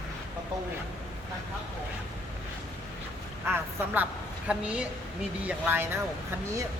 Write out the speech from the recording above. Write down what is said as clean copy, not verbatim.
ประตูนะครับผม สำหรับคันนี้มีดีอย่างไรนะครับผมคันนี้